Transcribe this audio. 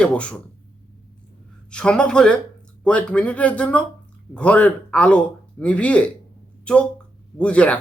বসুন। সম্ভব হলে কয়েক মিনিটের জন্য ঘরের আলো নিভিয়ে চোখ বুজে রাখুন।